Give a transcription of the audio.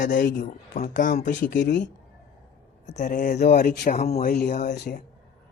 યાદ આવી ગયું, પણ કામ પછી કર્યું. અત્યારે જો આ રિક્ષા હમું હાલી આવે છે.